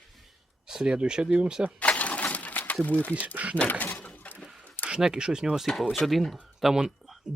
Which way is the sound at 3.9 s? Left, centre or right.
Left.